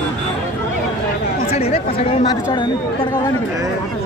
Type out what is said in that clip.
पछाडि हेरे, पछाडि माथि चढ्यो भने पड्काउला नि फेरि।